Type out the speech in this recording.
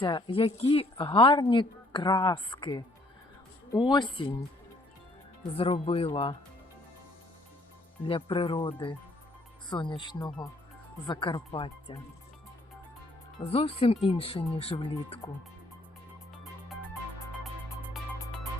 Які гарні краски осінь зробила для природи сонячного Закарпаття. Зовсім інше, ніж влітку.